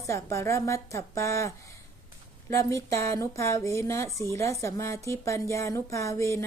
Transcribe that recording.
Dasaparamatthapāramitānubhāvena sīlasamādhipaññānubhāvena.